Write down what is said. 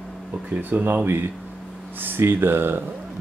Okay, so now we see the